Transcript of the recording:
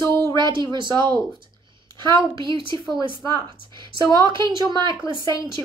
Already resolved. How beautiful is that? So Archangel Michael is saying to you,